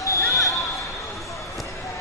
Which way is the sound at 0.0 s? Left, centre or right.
Left.